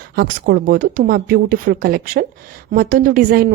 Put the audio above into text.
ಹಾಕ್ಸ್ಕೊಳ್ಬೋದು. ತುಂಬ beautiful collection. ಮತ್ತೊಂದು design.